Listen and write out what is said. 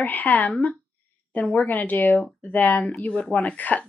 Hem than we're going to do, then you would want to cut